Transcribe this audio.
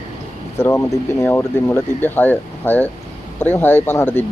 ඉස්සරවම තිබ්බේ මේ අවුරුද්දේ මුල තිබ්බේ 6 6 උපරිම 6:50ට තිබ්බේ.